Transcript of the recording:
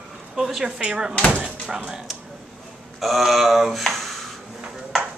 What was your favorite moment from it?